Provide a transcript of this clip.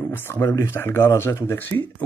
مستقبلا ملي يفتح الكراجات وداكشي.